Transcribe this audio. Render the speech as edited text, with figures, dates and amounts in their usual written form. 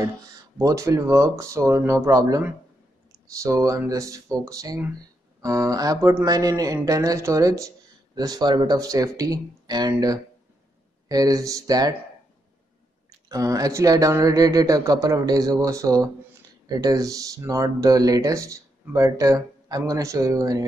Both will work, so no problem. So I'm just focusing. I put mine in internal storage just for a bit of safety, and here is that. Actually, I downloaded it a couple of days ago, so it is not the latest, but I'm going to show you anyway.